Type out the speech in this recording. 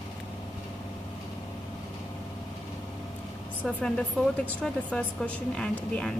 So from the fourth extra, the first question and the answer.